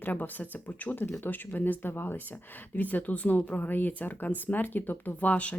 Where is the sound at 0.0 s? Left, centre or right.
Left.